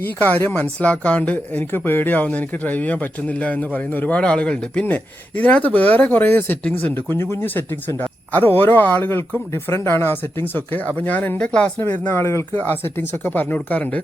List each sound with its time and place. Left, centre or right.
0.0 s speech: left
11.8 s speech: left